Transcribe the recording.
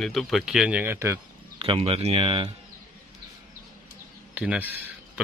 Itu bagian yang ada gambarnya Dinas.